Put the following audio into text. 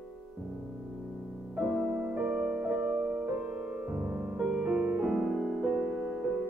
(no speech)